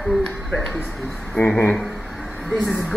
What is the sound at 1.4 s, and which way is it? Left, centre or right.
Speech, left.